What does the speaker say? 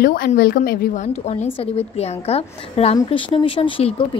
Hello and welcome everyone to Online Study with Priyanka. Ramakrishna Mission Shilpapith.